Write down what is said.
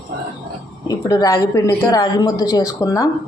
ఇప్పుడు రాగి పిండితో రాగి ముద్ద చేసుకుందాం.